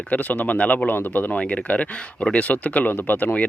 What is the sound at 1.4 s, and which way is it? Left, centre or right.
Speech, left.